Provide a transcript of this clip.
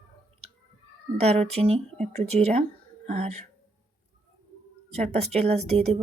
দারুচিনি, একটু জিরা আর 4-5টা এলাচ দিয়ে দেব।